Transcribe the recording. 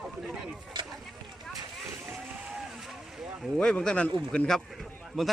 โอ้ย เบิ่งทางนั้นอุ้มขึ้นครับ